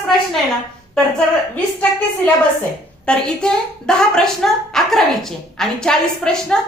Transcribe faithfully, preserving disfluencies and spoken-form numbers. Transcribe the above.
प्रश्न आहे ना, तर जर वीस टक्के सिलेबस आहे तर इथे दहा प्रश्न अकरावीचे आणि चाळीस प्रश्न.